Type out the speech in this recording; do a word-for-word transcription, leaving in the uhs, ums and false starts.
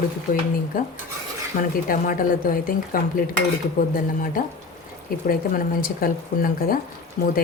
ఉడికిపోయింది. ఇంకా మనకి టమాటాలతో అయితే ఇంకా కంప్లీట్గా ఉడికిపోద్ది అన్నమాట. ఇప్పుడైతే మనం మంచిగా కలుపుకున్నాం కదా, మూత.